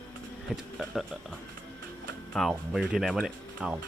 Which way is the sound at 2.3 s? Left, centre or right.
Centre.